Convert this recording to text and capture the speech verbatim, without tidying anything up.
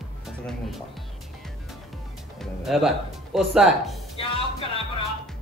さすがに無理か。やばい、おっさい。いやー、オフかな、これは。